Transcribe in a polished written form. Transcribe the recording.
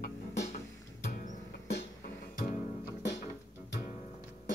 (no speech)